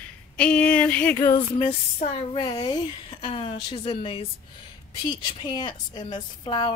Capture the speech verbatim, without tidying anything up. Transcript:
And here goes Miss Saray. Uh, she's in these peach pants and this flower.